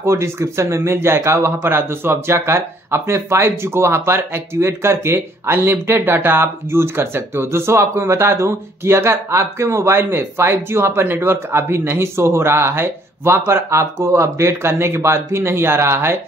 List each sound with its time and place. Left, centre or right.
0.0 s speech: right